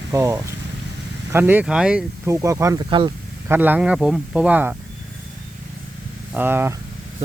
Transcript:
ก็ คันนี้ขายถูกกว่าคันหลังครับผม เพราะว่า